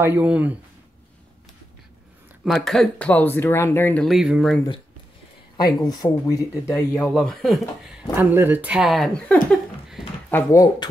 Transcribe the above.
My coat closet around there in the living room, but I ain't gonna fool with it today, y'all. I'm a little tired. I've walked.